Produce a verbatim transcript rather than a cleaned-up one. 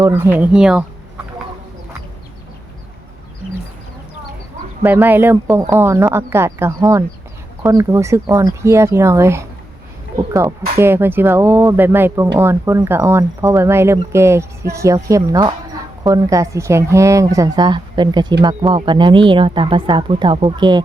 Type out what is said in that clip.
ต้นแห้งเหี่ยว ใบไม้เริ่มโปร่งอ่อนเนาะอากาศก็ร้อน คนก็รู้สึกอ่อนเพลียพี่น้องเอ้ย ผู้เก่าผู้แก่เพิ่นสิว่าโอ้ใบไม้โปร่งอ่อนคนก็อ่อนพอใบไม้เริ่มแก่สีเขียวเข้มเนาะคนก็สิแข็งแรงว่าซั่นซะเพิ่นก็สิมักเว้ากันแนวนี้เนาะตามภาษาผู้เฒ่าผู้แก่